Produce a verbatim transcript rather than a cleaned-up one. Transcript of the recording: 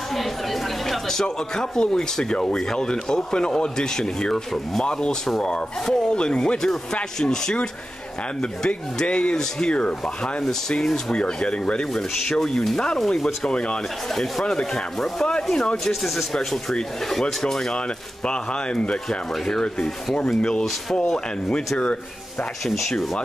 So a couple of weeks ago, we held an open audition here for models for our fall and winter fashion shoot, and the big day is here. Behind the scenes, we are getting ready. We're gonna show you not only what's going on in front of the camera, but, you know, just as a special treat, what's going on behind the camera here at the Forman Mills Fall and Winter Fashion Shoot. Lots